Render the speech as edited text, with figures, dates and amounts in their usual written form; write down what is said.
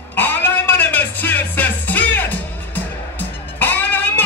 All I man them is straight, say straight. All I